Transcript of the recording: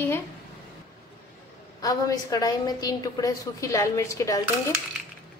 है। अब हम इस कढ़ाई में 3 टुकड़े सूखी लाल मिर्च के डाल देंगे।